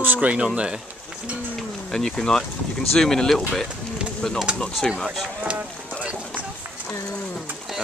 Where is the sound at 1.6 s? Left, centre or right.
Centre.